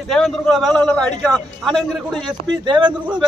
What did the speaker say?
தேவேந்திர குல வேளாளர் அடிக்கிறான். ஆனா இங்க இருக்கக்கூடிய எஸ்பி தேவேந்திர குல.